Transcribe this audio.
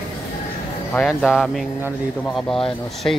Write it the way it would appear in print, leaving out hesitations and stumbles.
Ayan, daming ano dito mga kabayan, no? Sale.